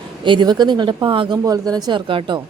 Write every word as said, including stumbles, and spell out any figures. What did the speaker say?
എരിവൊക്കെ നിങ്ങളുടെ പാകം പോലെ തന്നെ ചേർക്കാം കേട്ടോ.